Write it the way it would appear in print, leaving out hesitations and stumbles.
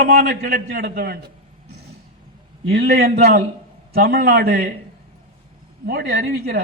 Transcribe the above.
கிளர்ச்சி நடத்த வேண்டும். இல்லை என்றால் தமிழ்நாடு, மோடி அறிவிக்கிறார்.